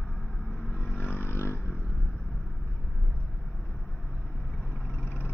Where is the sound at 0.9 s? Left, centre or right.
Left.